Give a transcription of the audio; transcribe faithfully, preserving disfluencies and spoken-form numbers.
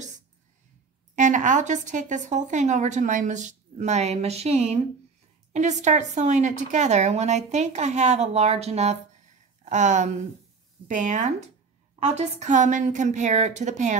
And I'll just take this whole thing over to my, mach- my machine and just start sewing it together. And when I think I have a large enough um, band, I'll just come and compare it to the pant.